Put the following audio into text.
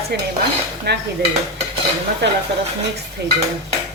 છે ને એમાં નાખી દઈએ એટલે મસાલા સરસ મિક્સ થઈ જાય.